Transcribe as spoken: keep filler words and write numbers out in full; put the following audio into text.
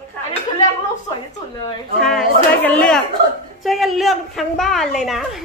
อันนี้คือเลือกรูปสวยที่สุดเลย ใช่ช่วยกันเลือก ช่วยกันเลือกทั้งบ้านเลยนะ